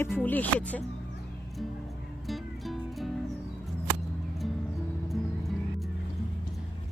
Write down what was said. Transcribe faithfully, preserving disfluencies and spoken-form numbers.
ফুল এসেছে।